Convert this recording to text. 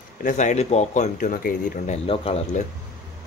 പിന്നെ സൈഡിൽ പോക്കോ M2 എന്നൊക്കെ എഴുതിയിട്ടുണ്ട് യെല്ലോ കളറിൽ.